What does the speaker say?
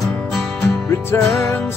Returns.